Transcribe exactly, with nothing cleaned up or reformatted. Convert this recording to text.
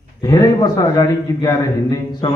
धेरै वर्ष अगाडि गीत गाएर हिँड्ने।